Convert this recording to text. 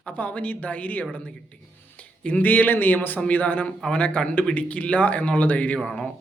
അപ്പോൾ അവൻ ഈ ധൈര്യം എവിടെ നിന്ന് കിട്ടി? ഇന്ത്യയിലെ നിയമ സംവിധാനം അവനെ കണ്ടുപിടിക്കില്ല എന്നുള്ള ധൈര്യമാണോ?